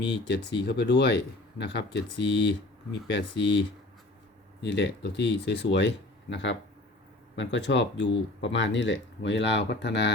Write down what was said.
มี 74 เข้าไปด้วยนะครับ 74 มี 84 นี่แหละตัวที่สวยๆนะครับ มันก็ชอบอยู่ประมาณนี้แหละหวยลาวพัฒนา